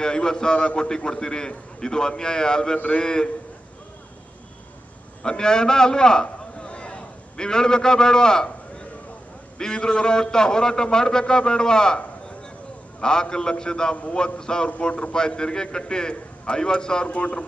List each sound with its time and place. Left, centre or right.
0.0 s a man's voice: centre
5.2 s a man's voice: centre
6.2 s a sound: left
9.6 s a man's voice: centre
13.0 s a man's voice: centre